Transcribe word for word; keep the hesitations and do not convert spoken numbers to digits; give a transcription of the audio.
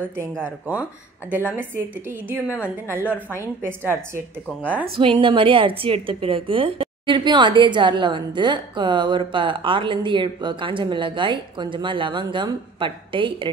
தேங்காய் இருக்கும், அது எல்லாமே சேர்த்துட்டு இதையுமே வந்து நல்ல ஒரு ஃபைன் பேஸ்ட்டாக அரைச்சி எடுத்துக்கோங்க. ஸோ இந்த மாதிரி அரைச்சி எடுத்த பிறகு திருப்பியும் அதே ஜாரில் வந்து ஒரு ப ஆறுலேருந்து ஏழு காஞ்ச மிளகாய், கொஞ்சமாக லவங்கம், பட்டை.